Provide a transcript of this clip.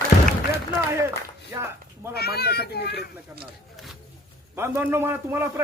वेदना आहेत या तुम्हाला मांडण्यासाठी मी प्रयत्न करणार आहे. बांधवांनो, मला तुम्हाला.